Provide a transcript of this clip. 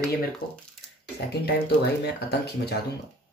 रही है मेरे को। सेकंड टाइम तो भाई मैं आतंक ही मचा दूंगा।